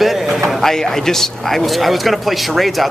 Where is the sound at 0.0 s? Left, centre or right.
Centre.